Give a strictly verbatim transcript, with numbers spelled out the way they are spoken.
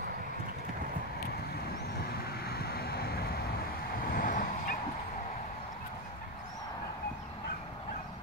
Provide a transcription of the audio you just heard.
(no speech)